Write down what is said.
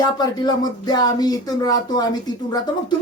या पार्टीला मत द्या, आम्ही इथून राहतो, आम्ही तिथून राहतो. मग तुम्ही.